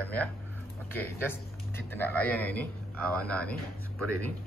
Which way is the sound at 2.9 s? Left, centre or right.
Right.